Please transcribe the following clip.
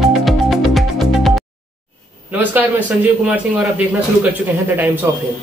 नमस्कार, मैं संजीव कुमार सिंह और आप देखना शुरू कर चुके हैं the times of Hind.